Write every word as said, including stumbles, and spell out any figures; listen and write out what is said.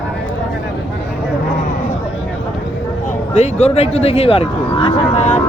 এই গরুটা একটু দেখি এবার একটু।